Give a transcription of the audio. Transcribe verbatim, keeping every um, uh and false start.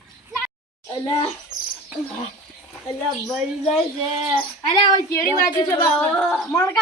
અલા અલા, મરી જાય છે. અરે, હવે ચેડી બાજુ છે બાપા. મણકા.